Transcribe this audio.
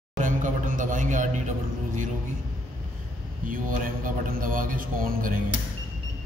M का button दबाएंगे RD220 की, यू और एम का बटन दबा के इसको ऑन करेंगे।